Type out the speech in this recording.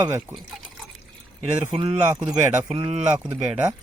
ಬೇಕು, ಇಲ್ಲದ್ರೆ ಫುಲ್ ಹಾಕುದು ಬೇಡ, ಫುಲ್ ಹಾಕುದು ಬೇಡ.